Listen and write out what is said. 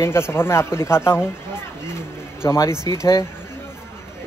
Train का सफ़र मैं आपको दिखाता हूँ। जो हमारी सीट है।